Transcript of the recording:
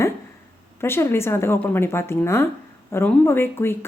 Pressure release ஆனதுக்கு open பண்ணி பார்த்தீங்கன்னா ரொம்பவே குயிக்காக.